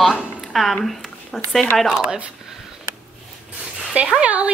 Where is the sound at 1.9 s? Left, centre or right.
Right.